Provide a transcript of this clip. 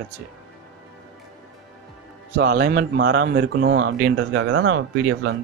So alignment மாறாமல் இருக்கணும் அப்படின்றதுக்காக தான் நம்ம பிடிஎஃப்ல வந்து.